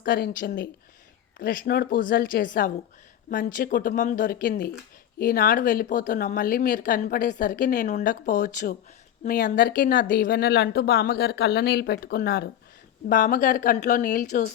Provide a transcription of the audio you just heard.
నమస్కరించింది. కృష్ణుడు పూజలు చేశావు, మంచి కుటుంబం దొరికింది. ఈనాడు వెళ్ళిపోతున్నాం. మళ్ళీ మీరు కనపడేసరికి నేను ఉండకపోవచ్చు. మీ అందరికీ నా దీవెనలు అంటూ బామ్మగారు కళ్ళనీళ్ళు పెట్టుకున్నారు. బామ్మగారి కంట్లో నీళ్ళు చూసి.